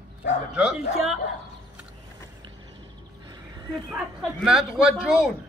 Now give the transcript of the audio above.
C'est le cas. Main droite jaune.